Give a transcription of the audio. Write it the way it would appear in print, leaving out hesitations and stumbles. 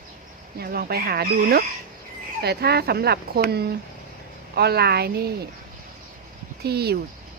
เนี่ยลองไปหาดูเนอะ แต่ถ้าสำหรับคน ออนไลน์นี่ ที่อยู่